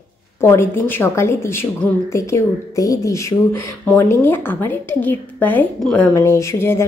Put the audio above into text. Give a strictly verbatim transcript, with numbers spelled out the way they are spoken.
পরের দিন সকালে দিশু ঘুম থেকে উঠতেই দিশু মর্নিংয়ে আবার একটা গিফট পায়, মানে সুজয়দার।